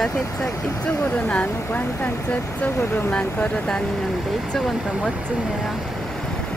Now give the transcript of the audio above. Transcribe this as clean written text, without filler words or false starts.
살짝 이쪽으로는 안 오고 항상 저쪽으로만 걸어 다니는데 이쪽은 더 멋지네요.